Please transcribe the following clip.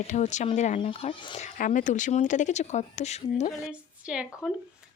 এটা হচ্ছে আমাদের রান্নাঘর। আর আমাদের তুলসী মন্দিরটা দেখেছো কত সুন্দর। চলে এসেছি এখন।